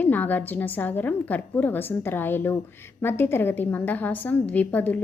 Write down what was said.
నాగార్జున సాగరం, కర్పూర వసంతరాయలు. మధ్యతరగతి మందహాసం, ద్విపదులు.